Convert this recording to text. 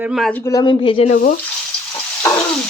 এবার মাছগুলো আমি ভেজে নেব।